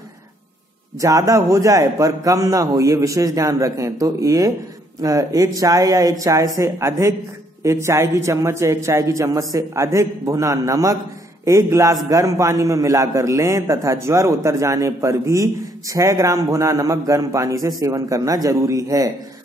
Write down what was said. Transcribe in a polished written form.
ज्यादा हो जाए पर कम ना हो, ये विशेष ध्यान रखें। तो ये एक चाय या एक चाय से अधिक, एक चाय की चम्मच या एक चाय की चम्मच से अधिक भुना नमक एक गिलास गर्म पानी में मिलाकर लें तथा ज्वर उतर जाने पर भी 6 ग्राम भुना नमक गर्म पानी से सेवन करना जरूरी है।